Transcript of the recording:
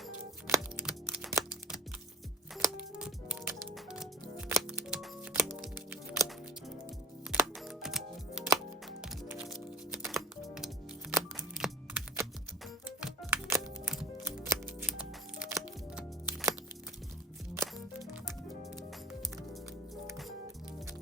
(no speech)